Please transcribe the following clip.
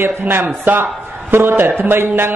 បថ្នាំសក់ ព្រោះតែធ្មេញនឹង។